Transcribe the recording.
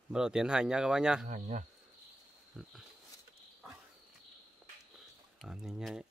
Bắt đầu tiến hành nhá các bác nhá. Tiến hành nhá. Nhanh nhanh.